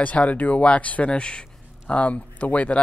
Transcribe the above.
How to do a wax finish the way that